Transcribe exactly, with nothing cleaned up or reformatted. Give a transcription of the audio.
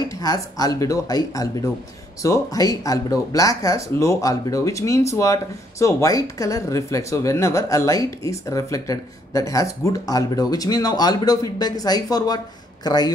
Has albedo, high albedo. So high albedo. Black has low albedo, which means what? So white color reflects. So whenever a light is reflected, that has good albedo, which means now albedo feedback is high for what? Cryo.